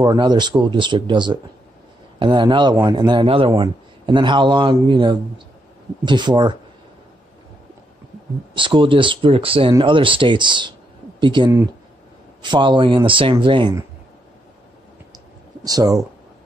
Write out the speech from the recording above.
Another school district does it, and then another one, and then another one, and then how long, before school districts in other states begin following in the same vein. So.